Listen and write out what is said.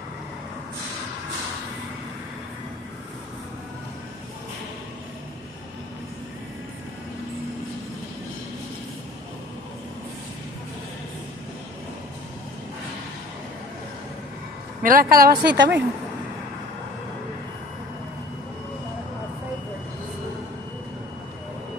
Mira las calabacitas, mijo.